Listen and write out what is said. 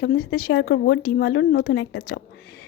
আপনাদের সাথে শেয়ার করব ডিম আলুর নতুন একটা চপ।